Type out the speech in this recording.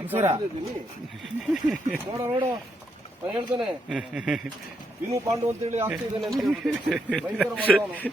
ನಮಸ್ಕಾರ. ನೋಡು ನೋಡು, ಅವ್ನು ಹೇಳ್ತಾನೆ ವಿನು ಪಾಂಡು ಅಂತೇಳಿ ಆಗ್ತಿದ್ದಾನೆ ಅಂತ ಹೇಳ್ಬಿಟ್ಟು. ಭಯಂಕರ ಮಾಡ್ದವನು.